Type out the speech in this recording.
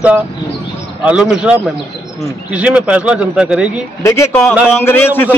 आलोक मिश्रा, महमूद, इसी में फैसला जनता करेगी। देखिए कांग्रेस इसी।